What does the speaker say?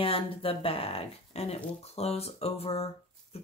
And the bag, and it will close over.